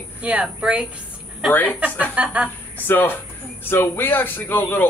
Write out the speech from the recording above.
Yeah, brakes. Brakes. So we actually go a little